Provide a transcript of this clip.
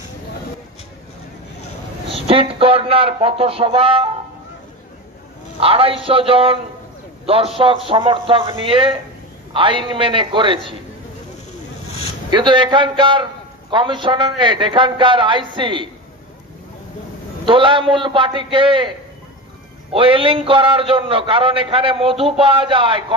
Street corner পথসভা 250 জন দর্শক সমর্থক নিয়ে আইন মেনে করেছি, কিন্তু এখানকার কমিশনারেট, এখানকার আইসি তৃণমূল পার্টিকে ওয়েলিং করার জন্য, কারণ এখানে মধু পাওয়া যায়।